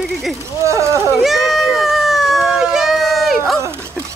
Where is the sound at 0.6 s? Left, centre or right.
Right.